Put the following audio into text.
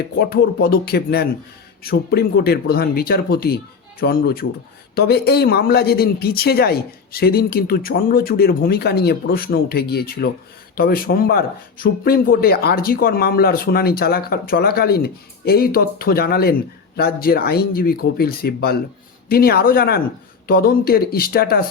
কঠোর পদক্ষেপ নেন সুপ্রিম কোর্টের প্রধান বিচারপতি চন্দ্রচূড়। তবে এই মামলা যেদিন পিছিয়ে যায় সেদিন কিন্তু চন্দ্রচূড়ের ভূমিকা নিয়ে প্রশ্ন উঠে গিয়েছিল। তবে সোমবার সুপ্রিম কোর্টে আরজিকর মামলার শুনানি চলাকালীন এই তথ্য জানালেন রাজ্যের আইনজীবী কপিল সিব্বল। তিনি আরও জানান, তদন্তের স্ট্যাটাস।